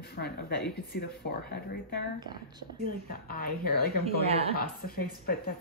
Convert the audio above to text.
In front of that, you could see the forehead right there. Gotcha. See like the eye here, like I'm going across the face, but that's